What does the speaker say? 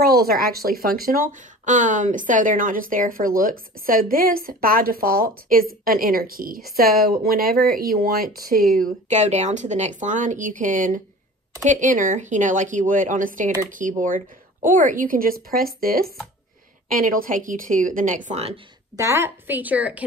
Controls are actually functional, so they're not just there for looks. So this, by default, is an enter key. So whenever you want to go down to the next line, you can hit enter, you know, like you would on a standard keyboard, or you can just press this and it'll take you to the next line. That feature can